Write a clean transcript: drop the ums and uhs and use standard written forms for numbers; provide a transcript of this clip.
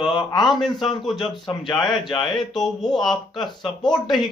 आम इंसान को जब समझाया जाए तो वो आपका सपोर्ट नहीं।